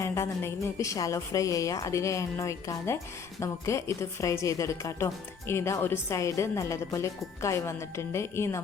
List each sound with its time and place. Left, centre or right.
0.0 s a woman's voice: left